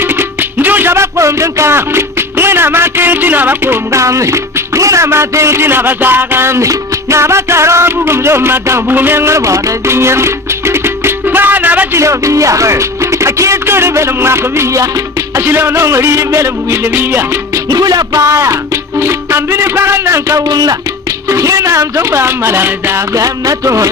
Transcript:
Ndu shaba kom din ka. Wẽnnaamã tẽng tɩ naba koom gãmne. Wẽnnaamã tẽng tɩ naba saagãmne. Naba tara bugum zom matã bugum mengr baooda zĩyã. Paa naba tɩ leb biya. A kɩɩs tʋr belem wãk biya. A tɩ leb nong rɩɩb belem will biya. N kula paaya. N bɩ pag n nan ka wʋmda. Wẽnnaam sẽn wa n malg zaabɛm na tõog.